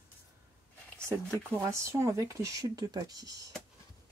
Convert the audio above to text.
Cette décoration avec les chutes de papier.